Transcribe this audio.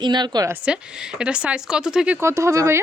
Inner করা আছে। এটা সাইজ কত থেকে কত হবে ভাইয়া?